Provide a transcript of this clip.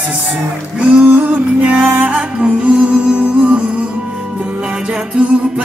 Sesungguhnya aku telah jatuh.